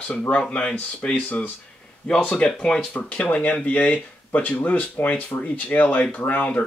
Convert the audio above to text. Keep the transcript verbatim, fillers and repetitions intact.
And Route nine spaces. You also get points for killing N V A, but you lose points for each Allied ground or